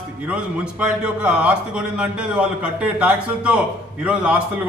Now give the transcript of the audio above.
ఈరోజు మున్సిపాలిటీ ఒక ఆస్తి కొనిందంటే అది వాళ్ళు కట్టే ట్యాక్సులతో ఈరోజు ఆస్తులు.